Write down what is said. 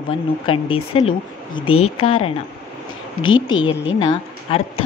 ಖಂಡಿಸಲು ಇದೇ ಕಾರಣ. ಗೀತೆಯಲ್ಲಿನ ಅರ್ಥ.